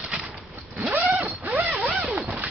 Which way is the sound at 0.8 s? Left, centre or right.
Right.